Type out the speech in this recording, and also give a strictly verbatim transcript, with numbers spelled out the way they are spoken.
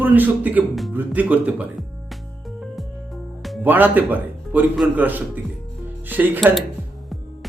শক্তিকে বৃদ্ধি করতে পারে, বাড়াতে পারে পরিপূরণ করার শক্তিকে, সেইখানে।